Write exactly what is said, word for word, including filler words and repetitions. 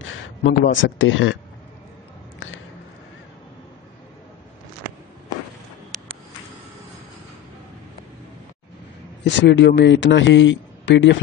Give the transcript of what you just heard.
मंगवा सकते हैं। इस वीडियो में इतना ही। P D F.